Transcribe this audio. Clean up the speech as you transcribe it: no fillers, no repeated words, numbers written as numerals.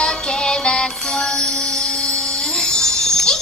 けます。